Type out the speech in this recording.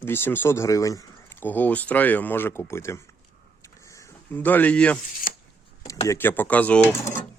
800 гривень. Кого устраює, може купити. Далі є, як я показував,